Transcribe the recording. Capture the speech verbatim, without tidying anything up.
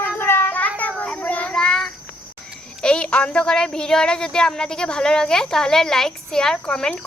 বন্ধুরা। এই অন্ধকারের ভিডিওটা যদি আপনাদেরকে ভালো লাগে, তাহলে like, share, comment.